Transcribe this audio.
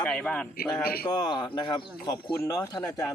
ไก่บ้าน นะครับก็นะครับขอบคุณเนาะท่านอาจารย์